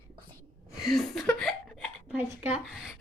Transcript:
Başka?